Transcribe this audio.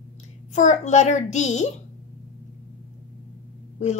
For letter D, we